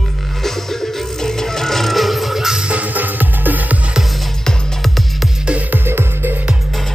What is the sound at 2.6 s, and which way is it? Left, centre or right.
Music, right.